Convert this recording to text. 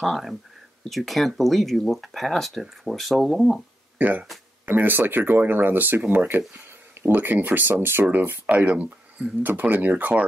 Time that you can't believe you looked past it for so long. Yeah. I mean, it's like you're going around the supermarket looking for some sort of item to put in your cart.